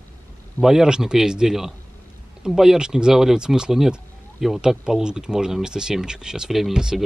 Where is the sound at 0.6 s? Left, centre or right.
Centre.